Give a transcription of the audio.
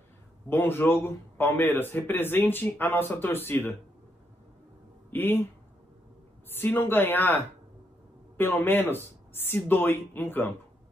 Bom jogo, Palmeiras, represente a nossa torcida. E se não ganhar, pelo menos se doe em campo.